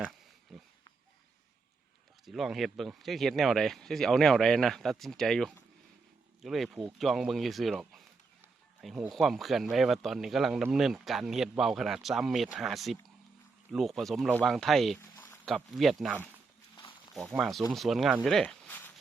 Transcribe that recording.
สิลองเฮ็ดเบิ่งจักเฮ็ดแนวใดจักสิเอาแนวใดนะตัดสินใจอยู่ ก็เลยผูกจองเบิ่งซื่อๆดอก ให้ฮู้ความเคลื่อนไหวว่าตอนนี้กำลังดำเนินการเฮ็ดว่าวขนาด3เมตร50ลูกผสมระหว่างไทยกับเวียดนาม ออกมาสมสวนงามอยู่เด้